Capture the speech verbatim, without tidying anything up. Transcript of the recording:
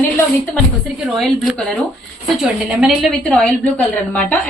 Yellow with మనకి వచ్చరికి royal blue colour. So చూడండి, lemon yellow with royal blue colour అనమాట.